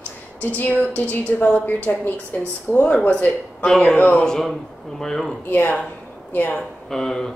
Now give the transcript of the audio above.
Did you develop your techniques in school or was it on your own? It was on my own. Yeah.